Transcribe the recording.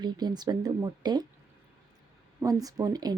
Ingredients ಬಂದು ಮೊಟ್ಟೆ, 1 spoon ಎಣ್ಣೆ.